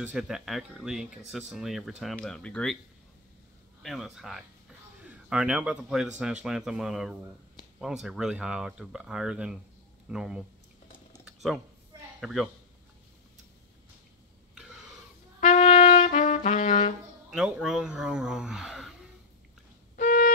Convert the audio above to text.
Just hit that accurately and consistently every time. That would be great. Man, that's high. All right, now I'm about to play this national anthem on a, well, I won't say really high octave, but higher than normal. So, here we go. No, wrong, wrong, wrong.